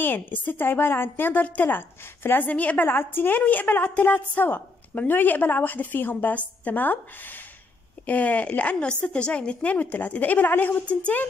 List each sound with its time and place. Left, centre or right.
0.0 s a woman's voice: left
8.1 s a woman's voice: centre